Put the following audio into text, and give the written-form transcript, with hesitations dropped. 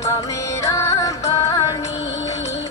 ইমামে রাব্বানি।